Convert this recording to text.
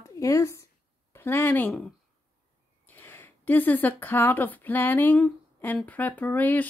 Is planning. This is a card of planning and preparation.